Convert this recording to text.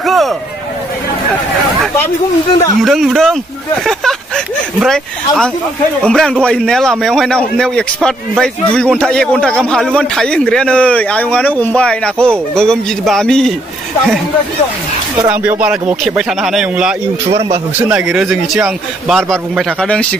बामिखौ नुदों दा? नुदों नुदों। ओमफ्राय आं दहाय होननाया लामायावहाय ना हमनायाव एक्सपार्ट, ओमफ्राय 2 घन्टा 1 घन्टा गाहाम हालुवानो थायो होनग्राया नै आयंआनो हमबाय नाखौ गोगोम गिदिर बामि। आं बेयाव बारा गोबाव खेबबाय थानो हानाय नंला, इउटुबार होनबा होसोनो नागिरो जोंनिथिं। आं बार बार बुंबाय थाखादों।